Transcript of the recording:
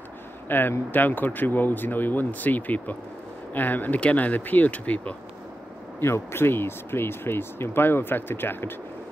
Down country roads, you know, you wouldn't see people. And again, I'd appeal to people, you know, please, please, please, you know, buy a reflective jacket.